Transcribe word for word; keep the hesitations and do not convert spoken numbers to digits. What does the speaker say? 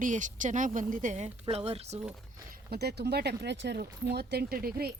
ಎಷ್ಟು ಚೆನ್ನಾಗಿ ಬಂದಿದೆ ಫ್ಲವರ್ಸು. ಮತ್ತು ತುಂಬ ಟೆಂಪ್ರೇಚರು ಮೂವತ್ತೆಂಟು ಡಿಗ್ರಿ.